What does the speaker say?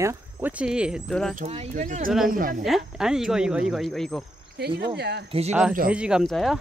꽃이 노란 주목나무. 예? 아니, 이거. 돼지 감자. 돼지 감자. 아, 돼지 감자요?